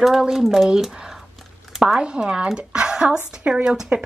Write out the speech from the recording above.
Literally made by hand. How stereotypical.